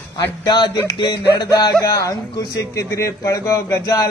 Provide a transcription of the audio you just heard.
ಅಡ್ಡಾದಿಡ್ಡಿ ನಡೆದಾಗ ಅಂಕುಶಕ್ಕೆದ್ರಿ ಪಳಗೋ ಗಜ.